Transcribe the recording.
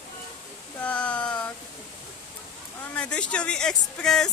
Tak. Máme dešťový expres.